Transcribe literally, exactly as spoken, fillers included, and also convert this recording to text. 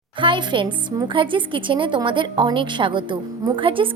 Hi friends, Mukherjees কিচেনে তোমাদের অনেক স্বাগত। মুখার্জিস।